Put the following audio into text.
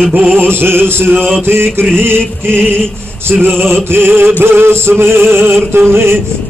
Боже, святий кріпкий, святий безсмертний.